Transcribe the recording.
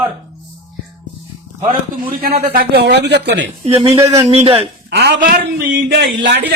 হরে তুই মুড়ি খানাতে থাকবে, হোড়া বিঘাত কোনে? ইয়ে মিডাই দেন, মিডাই। আবার মিডাই লাডি।